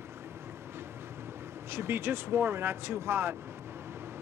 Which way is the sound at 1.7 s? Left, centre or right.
Right.